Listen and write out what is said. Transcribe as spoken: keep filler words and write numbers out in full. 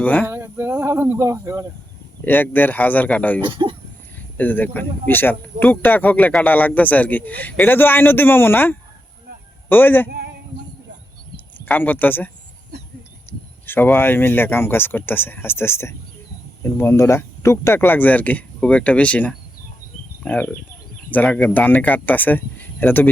হ্যাঁ, এক দেড় হাজার কাটা হইব। এই যে দেখবেন বিশাল টুকটাক হকলে কাটা লাগতেছে আর কি। এটা তো আইনতি মামু না, ওই যে কাম করতেছে সবাই মিলে কাম কাজ করতেছে আস্তে আস্তে। বন্ধটা টুকটাক লাগছে আর কি, খুব একটা বেশি না। আর যারা ধানে কাটতেছে এরা তো।